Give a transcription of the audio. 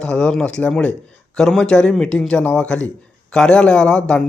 हजर नसल्यामुळे कर्मचारी मीटिंगच्या नावाखाली कार्यालयाला दांडी.